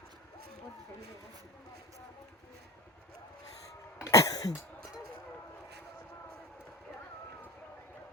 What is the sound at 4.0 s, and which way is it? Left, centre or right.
Throat clearing, left.